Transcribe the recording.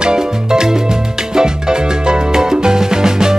(no speech)